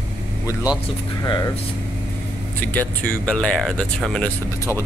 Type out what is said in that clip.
With lots of curves to get to Belair, the terminus at the top of